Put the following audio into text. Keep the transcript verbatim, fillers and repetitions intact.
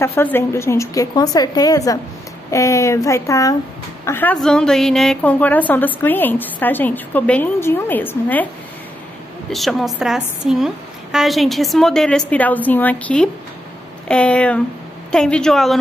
Tá fazendo, gente, porque com certeza é, vai tá arrasando aí, né, com o coração das clientes, tá, gente? Ficou bem lindinho mesmo, né? Deixa eu mostrar assim. Ah, gente, esse modelo espiralzinho aqui, é, tem videoaula.